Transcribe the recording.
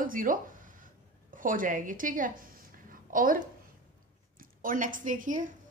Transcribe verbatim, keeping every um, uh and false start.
Zero हो जाएगी, ठीक है। और और नेक्स्ट देखिए।